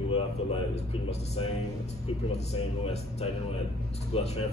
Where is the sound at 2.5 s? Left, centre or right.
Centre.